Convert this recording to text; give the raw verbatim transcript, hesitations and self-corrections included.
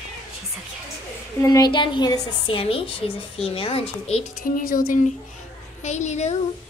She's so cute. And then right down here, this is Sammy. She's a female, and she's eight to ten years old. And hi, little.